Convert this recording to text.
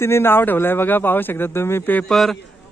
तिने नाव ठेवलंय बघा, पाहू शकता तुम्ही पेपर.